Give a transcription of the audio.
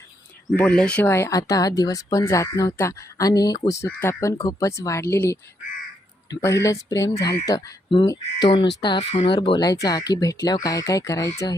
बोलल्याशिवाय आता दिवस पण जात नव्हता आणि उत्सुकता पण खूपच वाढलेली. पहिलंच प्रेम झालतं. तो नुसता फोनवर बोलायचा की भेटल्यावर काय काय करायचं.